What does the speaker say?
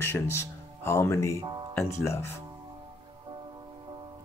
Harmony and love.